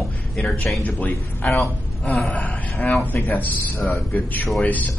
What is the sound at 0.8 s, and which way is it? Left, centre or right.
Speech, left.